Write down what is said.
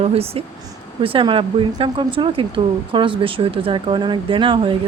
হয়েছি। আমার আব্বু ইনকাম কম ছিল কিন্তু খরচ বেশি হইতো, যার কারণে অনেক দেনা হয়ে গেছে।